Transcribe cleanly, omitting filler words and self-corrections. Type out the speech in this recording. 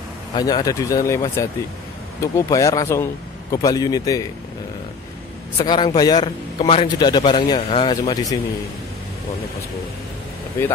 Hanya ada di channel Mas Jati. Tuku bayar langsung ke Bali Unite. Nah, sekarang bayar, kemarin sudah ada barangnya. Nah, cuma di sini. Ngono, bosku. Tapi tak.